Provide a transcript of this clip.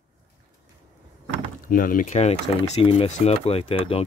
I'm not a mechanic, so when you see me messing up like that, don't